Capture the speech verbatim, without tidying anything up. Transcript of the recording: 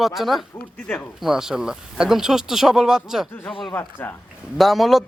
বাচ্চা না? ফুর্তি দেখো। মাশাআল্লাহ, একদম সুস্থ সবল বাচ্চা। সুস্থ সবল বাচ্চা। দাম হলো।